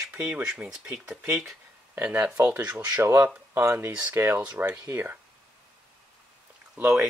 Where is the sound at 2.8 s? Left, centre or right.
Right.